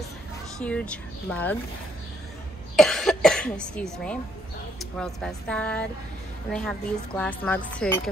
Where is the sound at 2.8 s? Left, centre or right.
Centre.